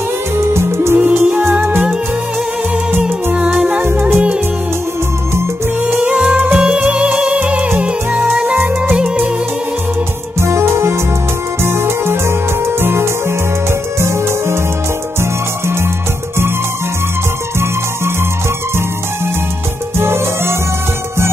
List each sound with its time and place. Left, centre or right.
0.5 s music: right
0.9 s music: right
3.3 s music: right
5.9 s music: centre
10.4 s music: right
20.0 s music: right